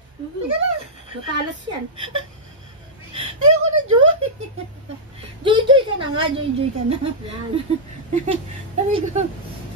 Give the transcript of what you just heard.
Teka lang. Matalas yan. Ayoko na, Joy. Joy, Joy ka na nga. Joy, Joy ka na. Yan. Sabi ko.